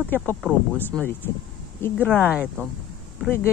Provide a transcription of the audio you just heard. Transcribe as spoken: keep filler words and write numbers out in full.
Вот я попробую, смотрите. Играет он, прыгает.